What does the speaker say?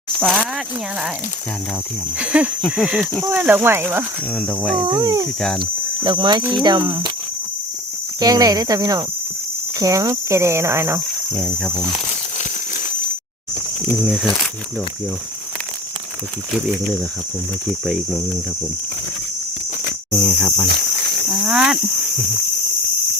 ปาดอีหยังล่ะอ้าย จานดาวเทียม โอ้ยดอกไม้บ่ เออดอกไม้ทั้งคือจาน ดอกไม้สีดำแกงได้เด้อจ้ะพี่น้องแข็งแกแดเนาะอ้ายเนาะ แม่นครับผมนี่ไงครับเก็บดอกเดียวพอกี้เก็บเองเลยเหรอครับ ผมพอกี้ไปอีกหมองหนึงครับผมนี่ไงครับมัน ปาด